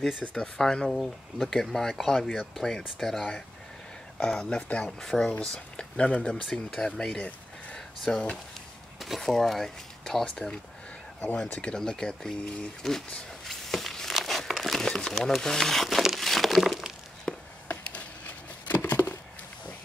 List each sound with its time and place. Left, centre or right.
0.2 s speech: left; by 3.4 s centre
4.2 s speech: centre
4.6 s speech: left
5.0 s speech: centre
6.2 s speech: centre
9.0 s speech: centre
10.2 s speech: centre
11.6 s speech: centre
13.5 s a sound: centre
14.2 s crumpling: centre
17.3 s a sound: centre
17.8 s a sound: left